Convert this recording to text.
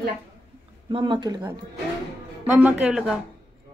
मम्मा के लगा दो, मम्मा के लगाओ।